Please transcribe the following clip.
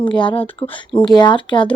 ನಿಮ್ಗೆ ಯಾರಿಗಾದ್ರೂ.